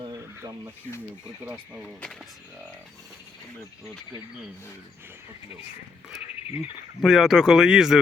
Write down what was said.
Там на хімію прекрасно ловилася. А ми от 5 днів, говорю, бля, покльовки не було. Ну, я то коли їздив.